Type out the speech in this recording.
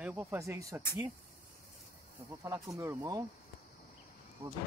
Eu vou fazer isso aqui. Eu vou falar com o meu irmão. Vou ver.